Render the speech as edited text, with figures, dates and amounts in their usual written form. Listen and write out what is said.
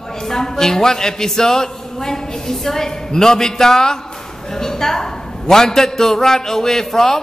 For example, In one episode, in one episode, Nobita Nobita wanted to run away from